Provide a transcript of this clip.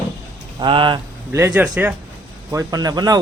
આ બ્લેઝર છે, કોઈ પણને બનાવવું.